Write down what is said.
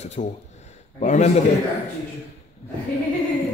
At all. But I remember the.